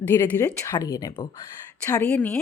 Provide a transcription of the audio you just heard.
ধীরে ধীরে ছাড়িয়ে নেব। ছাড়িয়ে নিয়ে।